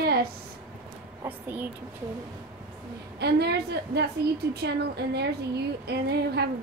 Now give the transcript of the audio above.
Yes. That's the YouTube channel. And that's the YouTube channel, and there's a and they have a